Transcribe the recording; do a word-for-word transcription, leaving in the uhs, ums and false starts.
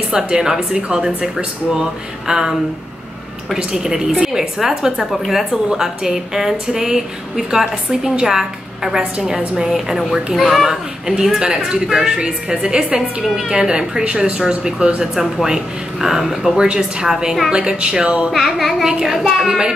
Slept in, obviously we called in sick for school. Um, we're just taking it easy. Anyway, so that's what's up over here. That's a little update. And today we've got a sleeping Jack, a resting Esme, and a working mama. And Dean's gone out to do the groceries because it is Thanksgiving weekend and I'm pretty sure the stores will be closed at some point. Um, but we're just having like a chill weekend. And we might